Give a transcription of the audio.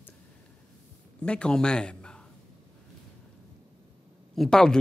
Mais quand même, on parle de